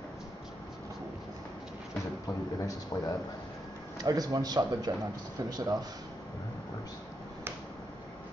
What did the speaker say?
Cool. Is it play? It makes us play that. I just one shot the Dreadnought just to finish it off. Alright, works.